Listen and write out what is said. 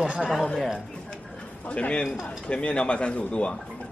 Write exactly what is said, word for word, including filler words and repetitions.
拍到后面。前面前面两百三十五度啊。